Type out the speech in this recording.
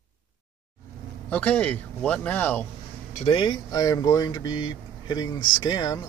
Okay, what now? Today I am going to be hitting scan.